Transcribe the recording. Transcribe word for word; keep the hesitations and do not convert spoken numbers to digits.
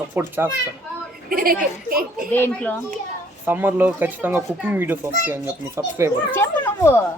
Support చేస్తా. దేంట్లో? సమ్మర్లో ఖచ్చితంగా కుకింగ్ వీడియోస్ వస్తాయి అని చెప్పి మీ సబ్స్క్రైబర్. చెప్పు నువ్వు.